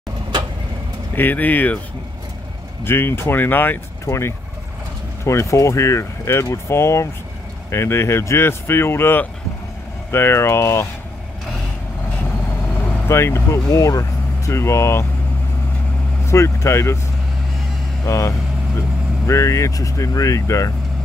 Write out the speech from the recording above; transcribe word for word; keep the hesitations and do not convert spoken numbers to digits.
It is June twenty-ninth, twenty twenty-four here at Edward Farms, and they have just filled up their uh, thing to put water to uh, sweet potatoes. Uh, very interesting rig there.